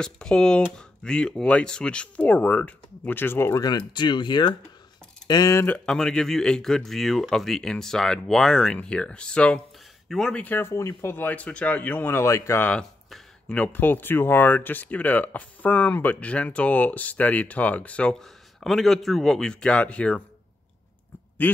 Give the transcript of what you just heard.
Just pull the light switch forward, which is what we're going to do here. And I'm going to give you a good view of the inside wiring here. So you want to be careful when you pull the light switch out. You don't want to pull too hard. Just give it a firm but gentle, steady tug. So I'm going to go through what we've got here. These